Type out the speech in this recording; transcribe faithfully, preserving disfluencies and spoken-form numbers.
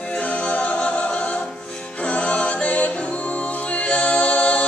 Hallelujah.